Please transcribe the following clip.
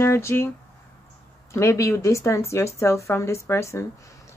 Energy. Maybe you distance yourself from this person.